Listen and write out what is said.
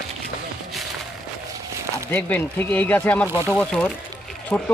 আর দেখবেন ঠিক এই গাছে আমার গত বছর ছোট্ট।